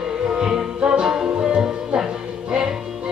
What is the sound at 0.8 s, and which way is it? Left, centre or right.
Music, right.